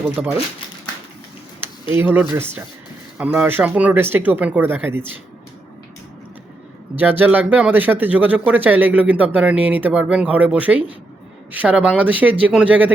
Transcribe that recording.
বলতে পারেন। এই হলো ড্রেসটা। আমরা সম্পূর্ণ ড্রেসটা একটু ওপেন করে দেখাই দিচ্ছি। যার যা লাগবে আমাদের সাথে যোগাযোগ করে চাইলে এগুলো কিন্তু আপনারা নিয়ে নিতে পারবেন ঘরে বসেই, সারা বাংলাদেশে যে কোনো জায়গা থেকে।